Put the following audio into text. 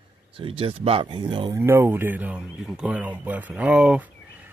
So you just about, you know that you can go ahead and buff it off.